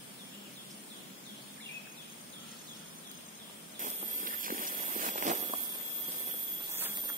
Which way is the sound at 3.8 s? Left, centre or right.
Right.